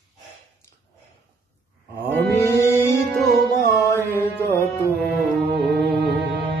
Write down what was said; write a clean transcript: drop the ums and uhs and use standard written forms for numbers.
আমি তোমায় যত।